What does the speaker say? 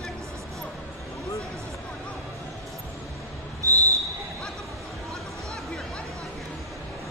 Seconds to score. 20 seconds to score. Go. Lock up, lock up here. Lock here.